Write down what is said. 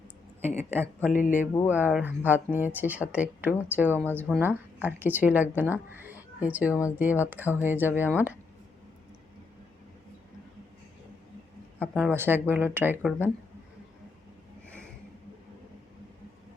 এক ফালি লেবু আর ভাত নিয়েছি, সাথে একটু চেওয়া মাছ ভুনা, আর কিছুই লাগবে না। এই চেওয়া মাছ দিয়ে ভাত খাওয়া হয়ে যাবে আমার। আপনার বাসায় একবার হলেও ট্রাই করবেন।